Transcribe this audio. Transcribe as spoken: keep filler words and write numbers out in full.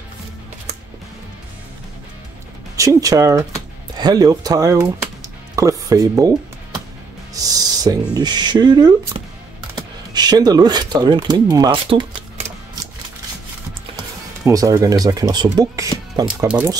Chimchar, Helioptile, Clefable, Sandshrew, Chandelure, que tá vendo que nem mato. Vamos organizar aqui nosso book, para não ficar bagunçado.